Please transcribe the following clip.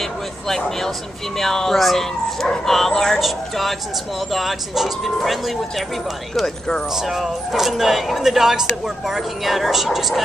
With like males and females and large dogs and small dogs, and she's been friendly with everybody. Good girl. So even the dogs that were barking at her, she just kind